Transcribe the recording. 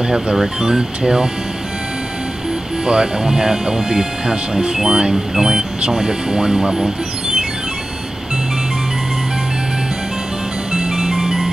Have the raccoon tail, but I won't be constantly flying. It's only good for one level.